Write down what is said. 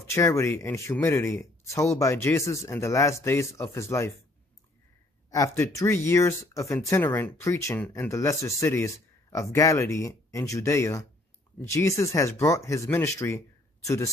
Charity and humility told by Jesus in the last days of his life. After 3 years of itinerant preaching in the lesser cities of Galilee and Judea, Jesus has brought his ministry to the